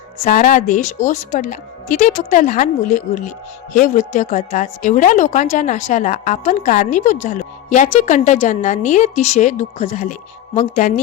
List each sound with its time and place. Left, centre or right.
0.3 s speech: left